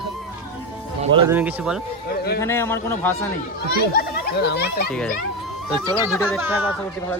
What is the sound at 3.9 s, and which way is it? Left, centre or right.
Speech, left.